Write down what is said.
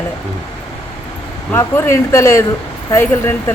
మాకు రెండుతలేదు, కైకిలు.